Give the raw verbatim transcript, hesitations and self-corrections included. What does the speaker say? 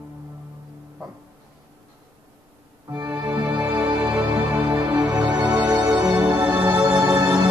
Πάμε.